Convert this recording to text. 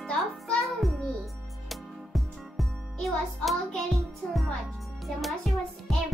Stop following me. It was all getting too much. The monster was